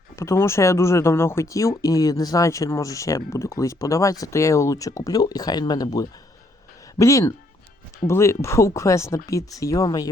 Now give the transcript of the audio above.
Тому що я дуже давно хотів і не знаю, чи він може ще буде колись подаватися, то я його лучше куплю, і хай він в мене буде. Блін, був квест на піци, йо-моє.